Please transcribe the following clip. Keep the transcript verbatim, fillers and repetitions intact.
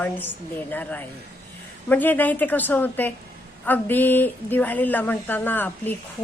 Points देणार आहे. म्हणजे नाही ते कसं होते, अगदी दिवाळीला म्हणताना आपली खूप.